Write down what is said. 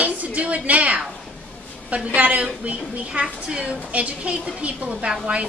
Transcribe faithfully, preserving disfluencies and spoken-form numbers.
To do it now, but we gotta, we, we have to educate the people about why.